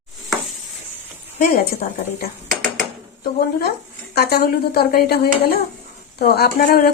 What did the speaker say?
হয়ে গেছে তরকারিটা। তো বন্ধুরা, কাঁচা হলুদের তরকারিটা হয়ে গেল। তো আপনারাও।